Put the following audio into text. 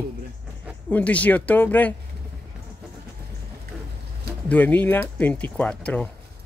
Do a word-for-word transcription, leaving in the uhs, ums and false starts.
undici ottobre duemilaventiquattro.